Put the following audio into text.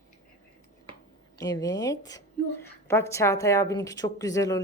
Evet. Yok. Bak Çağatay abininki çok güzel oluyor.